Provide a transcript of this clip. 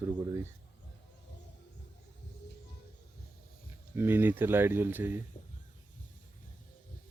শুরু করে দিয়েছে। মিনিতে লাইট জ্বলছে এই যে।